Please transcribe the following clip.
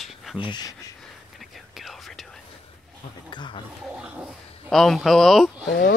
I'm gonna get over to it. Oh my god. Hello? Hello?